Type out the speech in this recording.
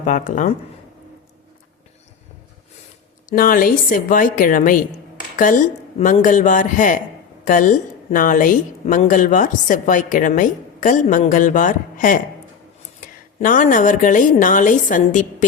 பார்க்கலாம். நாளை செவ்வாய்க்கிழமை. கல் மங்கள்வார் ஹ. கல் நாளை, மங்கள்வார் செவ்வாய்க்கிழமை, கல் மங்கள்வார் ஹ. நான் அவர்களை நாளை சந்திப்பேன்.